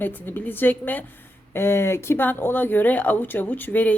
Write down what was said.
Kıymetini bilecek mi? Ki ben ona göre avuç avuç vereyim.